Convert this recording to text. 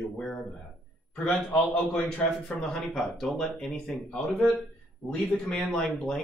Aware of that. Prevent all outgoing traffic from the honeypot. Don't let anything out of it. Leave the command line blank.